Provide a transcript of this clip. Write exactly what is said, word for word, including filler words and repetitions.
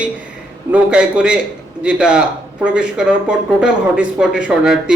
নৌকায় করে যেটা প্রবেশ করার পর টোটাল হটস্পটে শরণার্থী।